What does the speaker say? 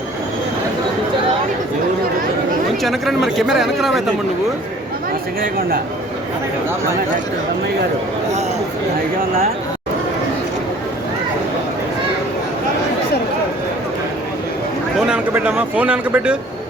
కొంచెం వెనకరండి మరి, కెమెరా వెనక రావే తమ్ముడు నువ్వు. సింగరాయకొండ డాక్టర్ బ్రహ్మయ్య గారు ఐడియా ఉందా? ఫోన్ వెనక పెట్టమ్మా, ఫోన్ వెనక పెట్టు.